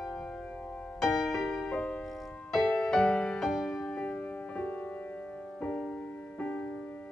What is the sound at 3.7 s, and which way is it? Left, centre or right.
Music, centre.